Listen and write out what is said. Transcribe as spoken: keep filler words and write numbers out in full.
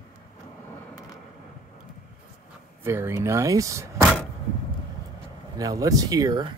Very nice. Now let's hear.